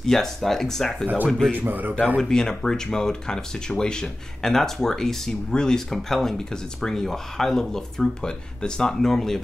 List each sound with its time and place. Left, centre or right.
0.0 s speech: centre
1.0 s speech: right
2.2 s speech: centre
5.9 s speech: centre